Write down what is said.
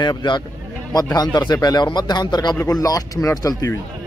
अब जाकर मध्यांतर से पहले, और मध्यांतर का बिल्कुल लास्ट मिनट चलती हुई।